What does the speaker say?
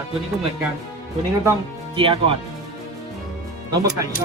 ตัวนี้ก็เหมือนกัน ตัวนี้ก็ต้องเจียก่อน ต้องมาไข